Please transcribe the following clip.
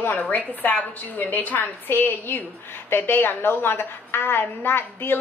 Want to reconcile with you, and they trying to tell you that they are no longer, I'm not dealing.